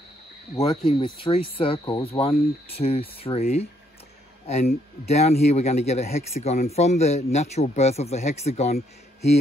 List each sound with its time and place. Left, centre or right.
0.6 s speech: centre
5.0 s speech: left